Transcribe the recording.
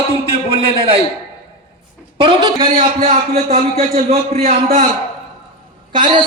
ते बोललेले नाही, परंतु ठिकाणी आपल्या अकोले तालुक्याचे लोकप्रिय आमदार कार्य.